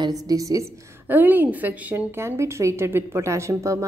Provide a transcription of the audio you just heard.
Disease. Early infection can be treated with potassium permanganate.